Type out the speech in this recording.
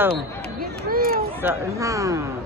Get real. So.